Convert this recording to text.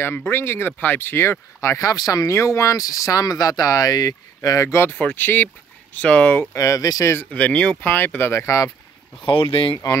I'm bringing the pipes here. I have some new ones, some that I got for cheap. So this is the new pipe that I have holding on.